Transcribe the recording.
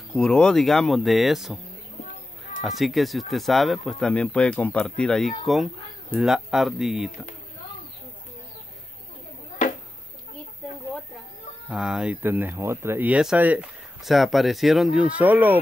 Curó, digamos, de eso. Así que si usted sabe, pues también puede compartir ahí con la ardillita. Aquí tengo otra. Ahí tenés otra. ¿Y esa, o sea, aparecieron de un solo o